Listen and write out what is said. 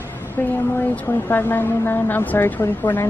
Family, $25.99. I'm sorry, $24.99.